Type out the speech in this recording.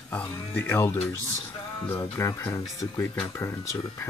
The elders, the grandparents, the great-grandparents, or the parents.